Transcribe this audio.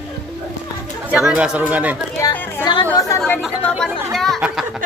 Seru nggak nih? Ya, jangan bosan jadi ketua panitia.